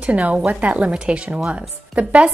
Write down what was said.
To know what that limitation was. The best